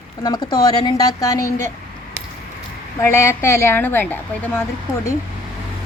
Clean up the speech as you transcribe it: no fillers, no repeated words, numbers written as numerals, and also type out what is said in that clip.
അപ്പോൾ നമുക്ക് തോരൻ ഉണ്ടാക്കാൻ ഇതിന്റെ വിളയാത്ത ഇലയാണ് വേണ്ടത്. അപ്പോൾ ഇതുമാതിരി കൊടി.